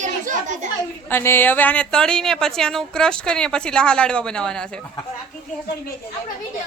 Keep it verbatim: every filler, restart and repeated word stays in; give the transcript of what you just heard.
અને હવે આને તળીને પછી આનું ક્રશ કરીને પછી લાહા લાડવા બનાવવાના છે.